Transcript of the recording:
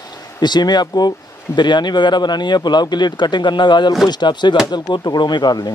इसी में आपको बिरयानी वगैरह बनानी है, पुलाव के लिए कटिंग करना गाजर को, इस टाइप से गाजर को टुकड़ों में काट लेंगे।